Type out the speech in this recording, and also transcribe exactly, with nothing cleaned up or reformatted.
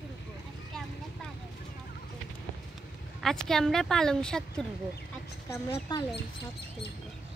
আজকে আমরা পালং শাক তুলব। আজকে আমরা পালং শাক তুলব।